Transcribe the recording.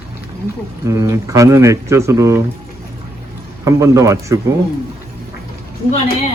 간은 액젓으로 한 번 더 맞추고. 중간에.